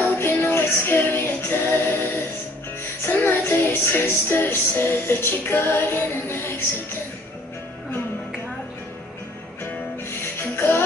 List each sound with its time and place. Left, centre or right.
0.2 s music: left
10.5 s music: left